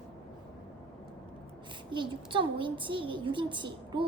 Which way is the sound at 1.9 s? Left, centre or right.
Centre.